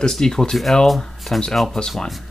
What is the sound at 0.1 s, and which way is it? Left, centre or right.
Speech, centre.